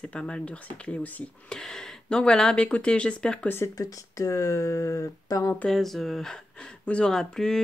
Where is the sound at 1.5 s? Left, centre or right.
Centre.